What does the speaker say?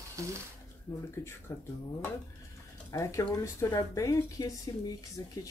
Aqui no liquidificador. Aí aqui eu vou misturar bem aqui esse mix aqui.